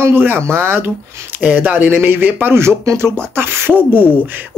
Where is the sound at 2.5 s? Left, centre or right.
Right.